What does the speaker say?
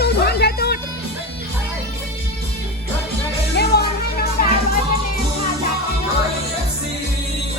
ตูดหอมใส่ตูด แม่วอนให้น้องดาว100 คะแนนค่ะจากพี่น้อย